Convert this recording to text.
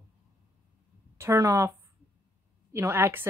turn off, you know, access.